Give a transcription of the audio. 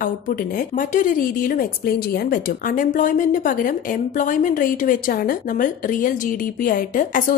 ഔട്ട്പുട്ടിനെ മറ്റൊരു രീതിയിലും എക്സ്പ്ലെയിൻ ചെയ്യാൻ പറ്റും. അൺഎംപ്ലോയ്മെന്റിന് പകരം എംപ്ലോയ്മെന്റ് റേറ്റ് വെച്ചാണ് നമ്മൾ റിയൽ GDP ആയിട്ട്.